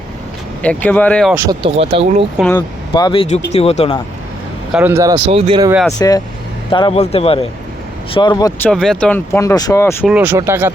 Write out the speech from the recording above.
একেবারে অসত্য কথাগুলো কোনোভাবেই যুক্তিগত না। কারণ যারা সৌদি আরবে আছে তারা বলতে পারে সর্বোচ্চ বেতন 1500-1600 টাকা।